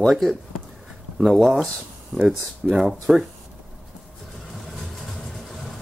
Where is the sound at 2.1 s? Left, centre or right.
Centre.